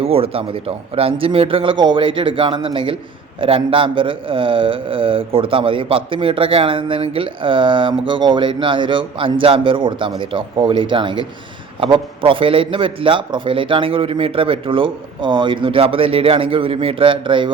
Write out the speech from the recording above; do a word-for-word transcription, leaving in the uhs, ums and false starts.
കൊടുത്താൽ മതി കേട്ടോ. ഒരു അഞ്ച് മീറ്റർ നിങ്ങൾ കോവിലൈറ്റ് എടുക്കുകയാണെന്നുണ്ടെങ്കിൽ രണ്ട് ആമ്പിയർ കൊടുത്താൽ മതി. പത്ത് മീറ്ററൊക്കെ ആണെന്നുണ്ടെങ്കിൽ നമുക്ക് കോവിലൈറ്റിന് ഒരു അഞ്ച് ആമ്പിയർ കൊടുത്താൽ മതി കേട്ടോ, കോവിലൈറ്റ് ആണെങ്കിൽ. അപ്പോൾ പ്രൊഫൈലൈറ്റിന് പറ്റില്ല. പ്രൊഫൈലൈറ്റ് ആണെങ്കിൽ ഒരു മീറ്ററേ പറ്റുള്ളൂ. ഇരുന്നൂറ്റി നാൽപ്പത് L E D ആണെങ്കിൽ ഒരു മീറ്റർ ഡ്രൈവ്.